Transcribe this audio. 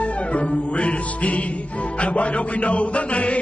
Who is he, and why don't we know the name?